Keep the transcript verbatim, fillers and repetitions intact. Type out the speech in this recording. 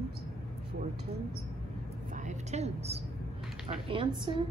Four tens, five tens. Our answer